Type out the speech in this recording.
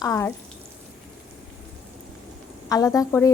আর আলাদা করে।